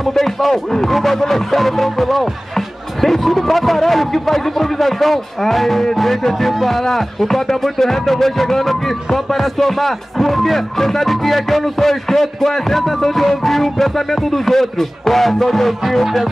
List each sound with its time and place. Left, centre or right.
0.0 s speech: centre